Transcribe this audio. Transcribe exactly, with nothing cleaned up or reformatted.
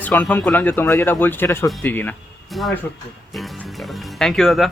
Confirm করলাম যে তোমরা যেটা বলছো সেটা সত্যি কিনা। না না, সত্যি। ঠিক আছে, চলো, thank you দাদা।